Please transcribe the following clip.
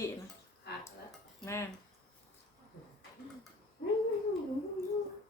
นะ ผักแล้ว แม่น